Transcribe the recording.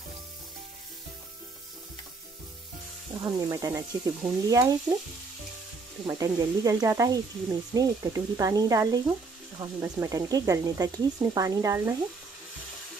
अब हमने मटन अच्छे से भून लिया है इसमें। तो मटन जल्दी गल जाता है, इसलिए मैं इसमें एक कटोरी पानी डाल रही हूँ। तो हमें बस मटन के गलने तक ही इसमें पानी डालना है।